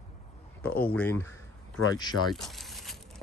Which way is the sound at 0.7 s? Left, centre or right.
Centre.